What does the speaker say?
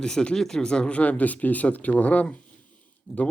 10 літрів, загружаємо десь 50 кг.